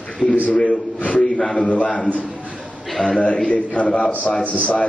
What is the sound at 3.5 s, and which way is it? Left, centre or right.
Speech, left.